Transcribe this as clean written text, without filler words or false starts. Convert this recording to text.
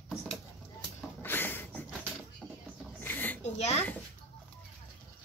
Y ya.